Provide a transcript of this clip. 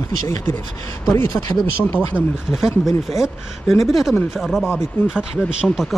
مفيش اي اختلاف. طريقه فتح باب الشنطة واحدة من الاختلافات ما بين الفئات، لأن بداية من الفئة الرابعة بيكون فتح باب الشنطة.